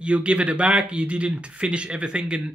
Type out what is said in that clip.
You give it back, you didn't finish everything in